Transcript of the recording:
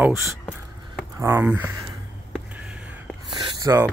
House. It's